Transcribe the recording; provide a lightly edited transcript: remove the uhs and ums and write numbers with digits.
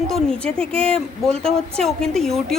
কিন্তু নিচে থেকে বলতে হচ্ছে, ও কিন্তু ইউটিউব।